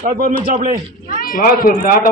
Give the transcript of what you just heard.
Last 4 minutes of play. Last 4.